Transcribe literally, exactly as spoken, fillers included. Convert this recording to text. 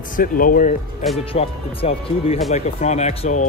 Sit lower as a truck itself too? Do you have like a front axle?